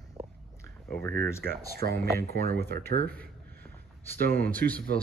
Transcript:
Over here's got strongman corner with our turf. Stones, Husafell